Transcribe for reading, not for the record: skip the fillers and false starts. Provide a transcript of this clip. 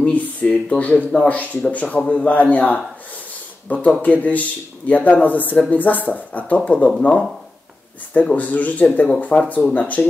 Misy, do żywności, do przechowywania, bo to kiedyś jadano ze srebrnych zastaw, a to podobno z użyciem tego kwarcu naczynia.